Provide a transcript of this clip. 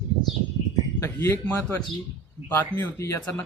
तर ही एक महत्त्वाची बातमी होती. याचा.